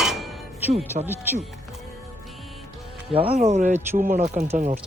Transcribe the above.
ಚೂ Charlie ಚೂ. ಯಾರು ಅವ್ರೆ ಚೂ ಮಾಡೋಕ್ಕಂತ ನೋಡ್ತಾ.